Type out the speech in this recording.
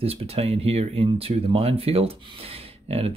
This battalion here into the minefield. And at